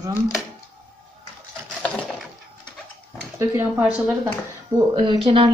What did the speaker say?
Dökülen parçaları da bu kenar.